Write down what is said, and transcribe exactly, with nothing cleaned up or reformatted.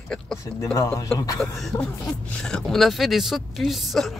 C'est le démarrage encore. On a fait des sauts de puce.